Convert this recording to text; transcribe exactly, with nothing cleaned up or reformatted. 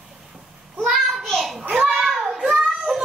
Cloudy. Cloud.